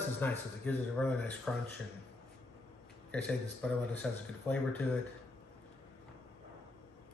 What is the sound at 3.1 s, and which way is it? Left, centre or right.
Speech, centre.